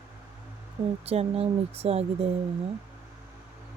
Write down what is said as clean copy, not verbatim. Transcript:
ಚೆನ್ನಾಗಿ ಮಿಕ್ಸ್ ಆಗಿದೆ ಇವಾಗ.